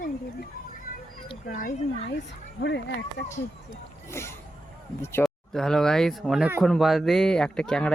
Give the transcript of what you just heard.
Guys মাইস করে একটা খুঁজছে। তো হ্যালো গাইস, অনেকক্ষণ বাদে একটা ক্যাংড়া।